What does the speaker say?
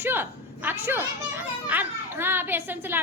अक्षू, अक्षू, हा, बेसनचं लाडू.